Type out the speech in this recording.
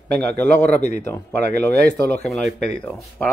Venga, que os lo hago rapidito, para que lo veáis todos los que me lo habéis pedido. Para